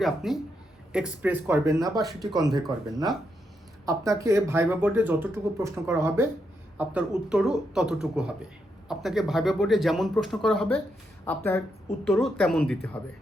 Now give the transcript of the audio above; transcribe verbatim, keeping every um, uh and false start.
আপনি এক্সপ্রেস করবেন না বা সেটি কনভে করবেন না। আপনাকে ভাইবা বোর্ডে যতটুকু প্রশ্ন করা হবে, আপনার উত্তরও ততটুকু হবে। আপনাকে ভাইবা বোর্ডে যেমন প্রশ্ন করা হবে, আপনার উত্তরও তেমন দিতে হবে।